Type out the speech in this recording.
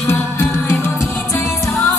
หากอ้ายบ่มีใจสอ